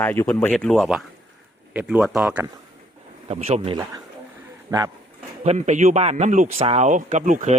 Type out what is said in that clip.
อยู่เพิ่นบ่เฮ็ดรั้วบ่ เฮ็ดรั้วต่อกัน ท่านผู้ชมนี่แหละ นะครับเพิ่นไปอยู่บ้านน้ำลูกสาวกับลูกเขย